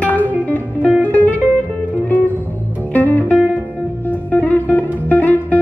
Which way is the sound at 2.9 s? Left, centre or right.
Left.